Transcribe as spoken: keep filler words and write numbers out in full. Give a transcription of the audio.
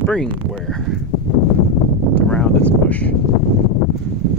Spring where? It's around this bush.